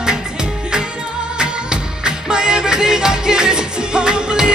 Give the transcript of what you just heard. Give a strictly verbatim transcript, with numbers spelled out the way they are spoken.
My everything I give it. Humbly.